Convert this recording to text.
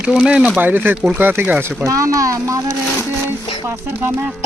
কেউ নেই না বাইরে থেকে, কলকাতা থেকে আসে? না না, আমাদের এই যে পাশের গ্রামে।